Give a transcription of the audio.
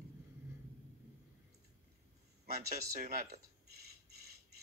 Manchester United.